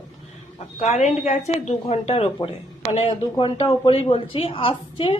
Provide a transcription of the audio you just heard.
আর current গেছে 2 ঘন্টার ওপরে, মানে 2 ঘন্টা ওপরেই বলছি, আসছে।